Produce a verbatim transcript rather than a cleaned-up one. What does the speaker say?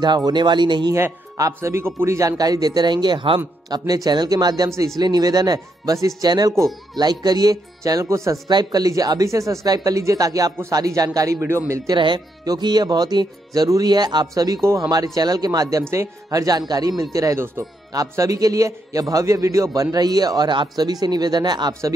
होने वाली नहीं है। आप सभी को पूरी जानकारी देते रहेंगे हम अपने चैनल के माध्यम से, इसलिए निवेदन है बस इस चैनल को लाइक करिए, चैनल को सब्सक्राइब कर लीजिए, अभी से सब्सक्राइब कर लीजिए ताकि आपको सारी जानकारी वीडियो मिलते रहे, क्योंकि यह बहुत ही ज़रूरी है। आप सभी को हमारे चैनल के माध्यम से हर जानकारी मिलती रहे। दोस्तों आप सभी के लिए यह भव्य वीडियो बन रही है और आप सभी से निवेदन है आप सभी।